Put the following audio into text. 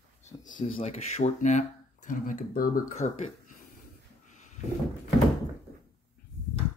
So this is like a short nap, kind of like a Berber carpet.